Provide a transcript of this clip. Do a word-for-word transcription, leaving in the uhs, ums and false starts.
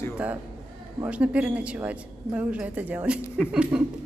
Да, можно переночевать. Мы уже это делали.